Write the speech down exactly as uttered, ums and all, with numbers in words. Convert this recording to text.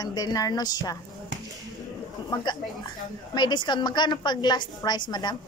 Dinarno siya. Magka, may discount. Magkano pag last price, madam?